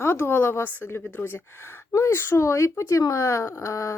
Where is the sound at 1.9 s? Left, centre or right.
Left.